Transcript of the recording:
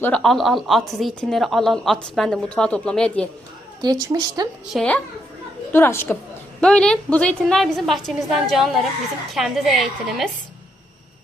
Al al at, zeytinleri al al at. Ben de mutfağa toplamaya diye geçmiştim şeye. Dur aşkım. Böyle bu zeytinler bizim bahçemizden canlarım. Bizim kendi zeytinimiz.